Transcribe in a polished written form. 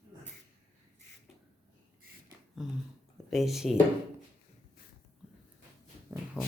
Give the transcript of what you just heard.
สเปรย์ฉีด